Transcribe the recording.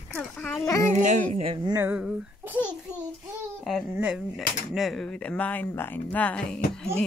Come on. No, no, no. Please, please, please. No, no, no. They're mine, mine, mine. I